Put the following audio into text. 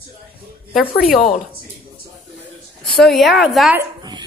They're pretty old. So yeah, that.